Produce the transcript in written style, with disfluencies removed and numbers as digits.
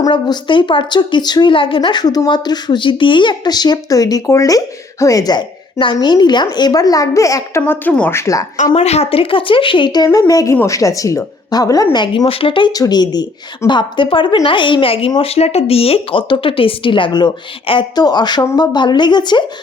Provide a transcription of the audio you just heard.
তোমরা বুঝতেই পারছো, কিছুই লাগে না, শুধুমাত্র সুজি দিয়েই একটা শেপ তৈরি করলেই হয়ে যায়। নামিয়ে নিলাম। এবার লাগবে একটা মাত্র মশলা। আমার হাতের কাছে সেই টাইমে ম্যাগি মশলা ছিল, ভাবলাম ম্যাগি মশলাটাই ছড়িয়ে দিই। ভাবতে পারবে না এই ম্যাগি মশলাটা দিয়ে কতটা টেস্টি লাগলো, এত অসম্ভব ভালো লেগেছে।